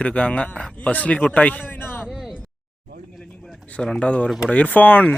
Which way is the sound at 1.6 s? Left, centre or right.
Left.